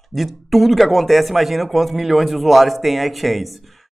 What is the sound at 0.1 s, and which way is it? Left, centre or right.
Speech, centre.